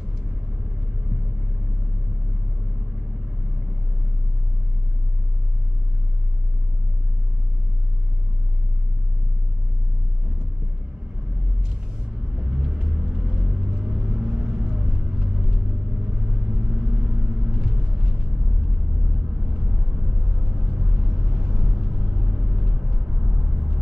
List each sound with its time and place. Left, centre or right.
12.4 s vehicle: centre
19.4 s vehicle: centre